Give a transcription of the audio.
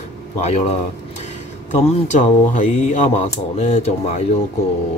買咗啦。咁就喺亞馬遜咧就買咗個。